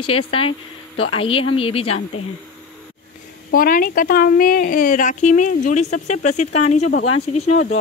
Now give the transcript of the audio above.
विशेषताएं, तो आइए हम ये भी जानते हैं। पौराणिक कथाओं में राखी में जुड़ी सबसे प्रसिद्ध कहानी जो भगवान श्री कृष्ण और